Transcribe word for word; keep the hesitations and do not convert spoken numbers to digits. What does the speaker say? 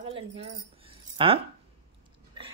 हाँ।